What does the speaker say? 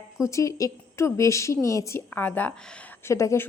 কুচির একটু বেশি নিয়েছি আদা, সেটাকে।